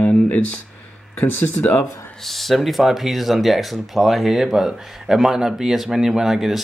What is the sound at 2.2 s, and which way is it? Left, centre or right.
Speech, centre.